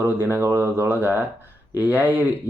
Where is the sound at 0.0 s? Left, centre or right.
Right.